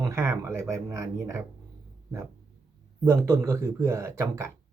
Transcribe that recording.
ห้ามอะไรประมาณนี้นะครับ เบื้องต้นก็คือเพื่อจำกัด